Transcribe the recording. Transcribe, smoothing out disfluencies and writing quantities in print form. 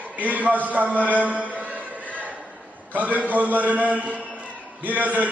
İl başkanlarım, kadın kollarının biraz önce